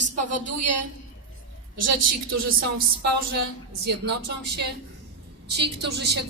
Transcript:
Spowoduje, że ci, którzy są w sporze, zjednoczą się, ci, którzy się